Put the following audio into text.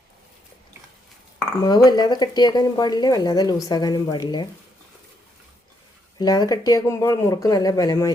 മാവ് വല്ലാതെ കട്ടിയാക്കാനും പാടില്ല, വല്ലാതെ ലൂസാകാനും പാടില്ല. വല്ലാതെ കട്ടിയാക്കുമ്പോൾ മുറുക്ക് നല്ല ബലമായി.